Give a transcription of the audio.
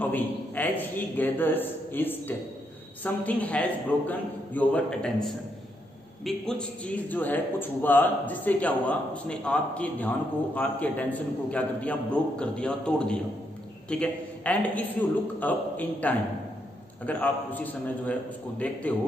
Away as he gathers his step. Something has broken your attention. भी कुछ चीज जो है, कुछ हुआ जिससे क्या हुआ, उसने आपके ध्यान को, आपके अटेंशन को क्या कर दिया, ब्रोक कर दिया, तोड़ दिया, ठीक है। And if you look up in time, अगर आप उसी समय जो है उसको देखते हो।